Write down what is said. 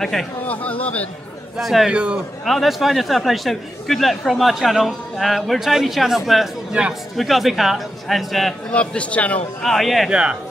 Okay. Oh, I love it. Thank you. Oh, that's fine. That's our pleasure. So, good luck from our channel. We're a tiny channel, but we've got a big heart. And love this channel. Oh, yeah. Yeah.